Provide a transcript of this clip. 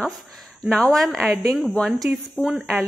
Now I am adding 1 teaspoon